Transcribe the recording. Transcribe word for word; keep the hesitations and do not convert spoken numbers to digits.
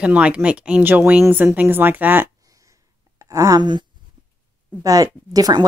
Can like make angel wings and things like that. Um, but different